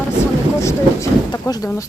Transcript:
Зараз вони коштують також 90.